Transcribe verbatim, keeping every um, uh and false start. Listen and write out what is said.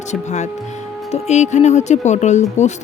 হচ্ছে ভাত। তো এইখানে হচ্ছে পটল পোস্ত।